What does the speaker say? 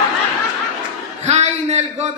Hajnel.